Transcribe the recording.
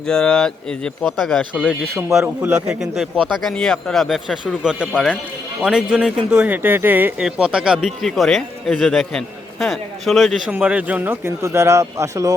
যারা এই যে পতাকা 16ই ডিসেম্বর উপলক্ষে কিন্তু এই পতাকা নিয়ে আপনারা ব্যবসা শুরু করতে পারেন। অনেকজনই কিন্তু হেঁটে হেঁটে এই পতাকা বিক্রি করে। এই যে দেখেন, হ্যাঁ, 16ই ডিসেম্বরের জন্য কিন্তু যারা আসলে।